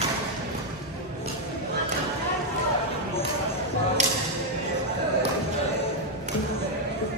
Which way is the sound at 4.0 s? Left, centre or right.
Right.